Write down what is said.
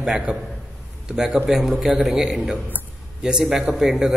Backup. तो backup पे हम लोग क्या करेंगे, एंटर। जैसे बैकअप पे एंटर।